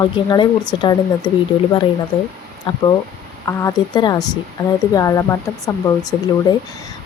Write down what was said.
ഭാഗ്യങ്ങളെ കുറിച്ചിട്ടാണ് ഇന്നത്തെ വീഡിയോയിൽ പറയുന്നത്. അപ്പോൾ ആദ്യത്തെ രാശി, അതായത് വ്യാഴമാറ്റം സംഭവിച്ചതിലൂടെ.